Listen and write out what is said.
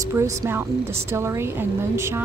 Spruce Mountain Distillery and Moonshine.